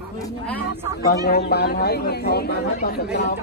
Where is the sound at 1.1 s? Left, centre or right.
Left.